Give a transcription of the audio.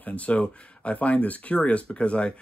And so I find this curious because I